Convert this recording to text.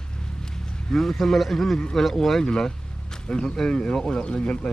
Yung isang malaki doon, wala kuha, di ba? Nandun pa yun, ewan ko na, nandiyan pa.